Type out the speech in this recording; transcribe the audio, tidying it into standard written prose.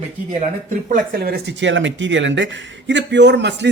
മെറ്റീരിയലാണ്. XXXL വരെ stitch ചെയ്യാനുള്ള മെറ്റീരിയൽ ഉണ്ട്. ഇത് പ്യൂർ മസ്ലിൻ.